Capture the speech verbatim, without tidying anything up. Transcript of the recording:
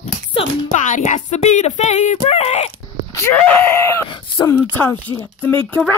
Somebody has to be the favorite. Dream. Sometimes you have to make your